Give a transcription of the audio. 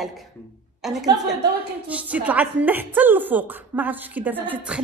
أنا كنت شتي طلعت لنا حتى للفوق، ما عرفتش كي دارت.